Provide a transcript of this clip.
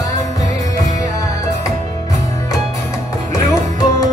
Любов.